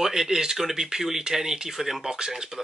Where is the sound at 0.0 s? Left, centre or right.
Centre.